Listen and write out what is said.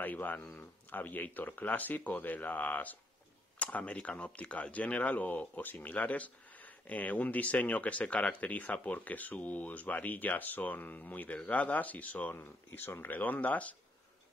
Ray-Ban Aviator Classic o de las American Optical General o similares. Un diseño que se caracteriza porque sus varillas son muy delgadas y son redondas.